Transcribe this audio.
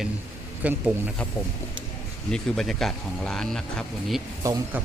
เครื่องปรุงนะครับผม นี่คือบรรยากาศของร้านนะครับ วันนี้ตรงกับ